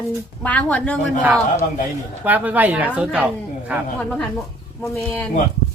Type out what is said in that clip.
มางวดหนึงมันบ่ บางใดนี่ล่ะ ว่าไปไว้หลัง09ครับ งวดบางหันบ่แม่น งวด